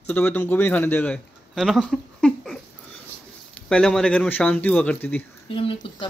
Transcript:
तो भाई तुमको भी नहीं खाने देगा है ना। पहले हमारे घर में शांति हुआ करती थी। फिर हमने कुत्ता।